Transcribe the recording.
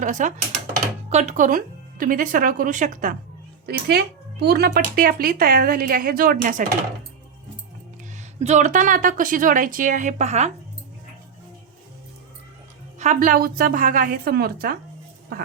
असं कट करून तुम्ही ते सरळ करू शकता. तर इथे पूर्ण पट्टी आपली तयार झालेली आहे जोडण्यासाठी. जोडताना आता कशी जोडायची आहे पहा. हा ब्लाऊजचा भाग आहे समोरचा पहा.